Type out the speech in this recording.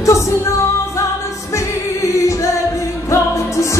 'Cause he knows how it's me, they've been coming to see.